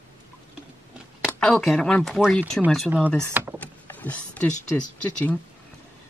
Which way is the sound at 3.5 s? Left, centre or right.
Centre.